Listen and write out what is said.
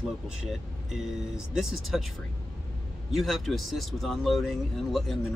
Local shit is this is touch-free. You have to assist with unloading and then